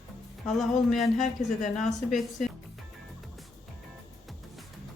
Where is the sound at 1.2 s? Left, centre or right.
Left.